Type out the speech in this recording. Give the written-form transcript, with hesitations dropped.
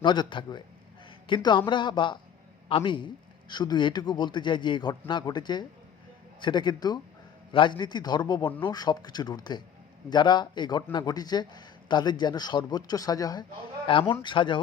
নজর থাকবে। কিন্তু আমরা বা আমি শুধু এটুকু বলতে চাই যে এই ঘটনা ঘটেছে সেটা কিন্তু রাজনীতি, ধর্ম, বর্ণ সব কিছুর ঊর্ধ্বে। যারা এই ঘটনা ঘটিয়েছে তাদের যেন সর্বোচ্চ সাজা হয়, এমন সাজা হোক।